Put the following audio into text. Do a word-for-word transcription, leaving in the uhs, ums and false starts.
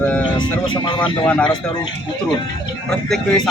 सर्व समाज बांधवांना रस्त्यावर उतरून प्रत्येक वेळेस.